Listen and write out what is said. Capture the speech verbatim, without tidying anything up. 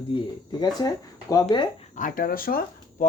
দিয়ে, ঠিক আছে? কবে? আঠারোশো।